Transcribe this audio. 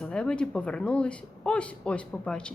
Лебеді повернулись, ось-ось побачать.